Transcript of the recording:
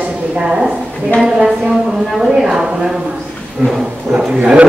Implicadas era en relación con una bodega o con algo más. No, con la actividad de